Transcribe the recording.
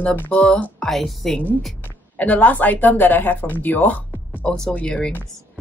Reasonable, I think. And the last item that I have from Dior, also earrings.